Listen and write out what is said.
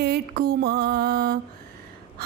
கேட்குமா?